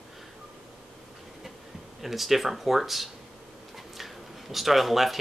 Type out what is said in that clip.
and its different ports. We'll start on the left